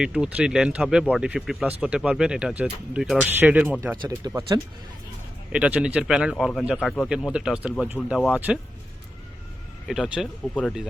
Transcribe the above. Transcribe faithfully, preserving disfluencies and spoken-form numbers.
Two three length হবে, body fifty plus করতে পারবেন। এটা হচ্ছে দুই কালার শেডের মধ্যে আছে, দেখতে পাচ্ছেন। এটা হচ্ছে নিচের প্যানেল, অর্গানজা কাটওয়ার্কের মধ্যে টার্সেল বা ঝুল দেওয়া আছে। এটা হচ্ছে উপরের ডিজাইন।